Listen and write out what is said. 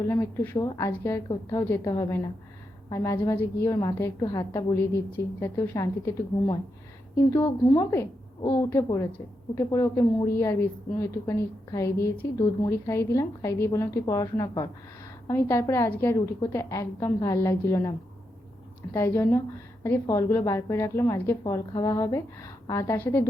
বললাম একটু শো, আজকে আর কোথাও যেতে হবে না। আর মাঝে মাঝে গিয়ে ওর মাথায় একটু হাতটা বুলিয়ে দিচ্ছি যাতে ও শান্তিতে একটু ঘুমোয়। কিন্তু ও ঘুমাবে? ও উঠে পড়েছে। উঠে পড়ে ওকে মুড়ি আর একটুখানি খাইয়ে দিয়েছি, দুধ মুড়ি খাইয়ে দিলাম। খাইয়ে দিয়ে বললাম তুই পড়াশোনা কর। আমি তারপরে আজকে আর রুটি করতে একদম ভাল লাগছিল না, তাই জন্য আজকে ফলগুলো বার করে রাখলাম। আজকে ফল খাওয়া হবে, আর তার সাথে।